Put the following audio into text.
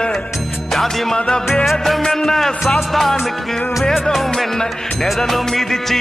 ஜாதி மத பேதம் என்ன, சாத்தானுக்கு வேதம் என்ன, நிழலும் மிதிச்சு.